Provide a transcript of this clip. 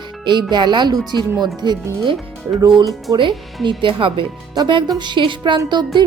এই বেলা লুচির মধ্যে দিয়ে রোল করে নিতে হবে। তবে একদম শেষ প্রান্ত অবধি।